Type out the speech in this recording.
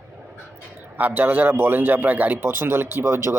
আর যারা যারা বলেন যে আপনার গাড়ি পছন্দ হলে কীভাবে যোগাযোগ।